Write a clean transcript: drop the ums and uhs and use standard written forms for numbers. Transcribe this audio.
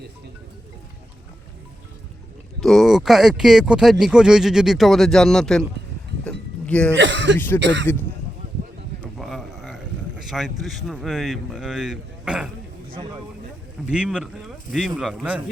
তো কে কোথায় নিখোঁজ হয়েছে যদি একটু আমাদের জানাতেন গিয়ে বিষয়টা 37 এই ভীম রায় না?